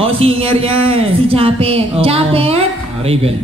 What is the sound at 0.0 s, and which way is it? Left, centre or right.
A man's voice, centre.